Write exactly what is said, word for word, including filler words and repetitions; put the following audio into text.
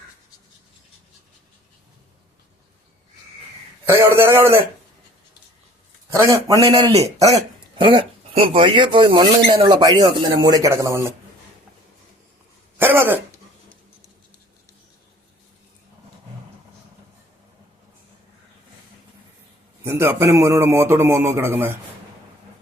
ഇറങ്ങ അവിടുന്ന്, ഇറങ്ങ അവിടുന്ന്, ഇറങ്ങ. മണ്ണ് തിന്നാനല്ലേ? ഇറങ്ങ, ഇറങ്ങ. പയ്യെ പോയി മണ്ണ് തിന്നാനുള്ള പഴി നോക്കുന്നതിനെ മൂലയ്ക്ക് കിടക്കുന്ന മണ്ണ്. ഇറങ്ങാ. എന്ത് അപ്പനും മോനോട് മുഖത്തോട് മുഖം നോക്കി കിടക്കുന്നത്?